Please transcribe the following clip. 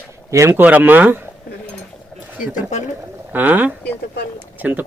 ఏం కూరమ్మా? చింతపళ్ళు. ఆ? చింతపళ్ళు. చింత.